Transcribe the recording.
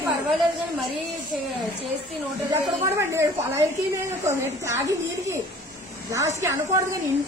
పర్వాలేదు కానీ మరీ చేస్తే 120 ఎక్కడ కూడా అండి, పొలాలకి తాగి నీటికి లాస్ట్కి అనకూడదు కానీ.